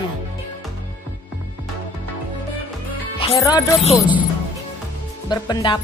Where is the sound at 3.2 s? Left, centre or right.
Centre.